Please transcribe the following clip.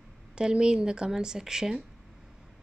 Tell me in the comment section.